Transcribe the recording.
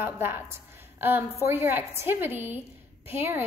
That. For your activity, parents.